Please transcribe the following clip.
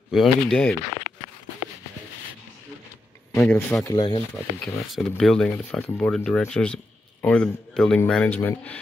We already dead. I'm not gonna fucking let him fucking kill us. Or the building, or the fucking board of directors, or the building management.